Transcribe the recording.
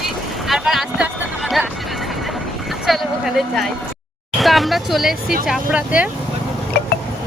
তারপর আস্তে আস্তে তোমাদের আশীর্বাদ হবে। চলো ওখানে যাই। তো আমরা চলে এসেছি চাপড়াতে।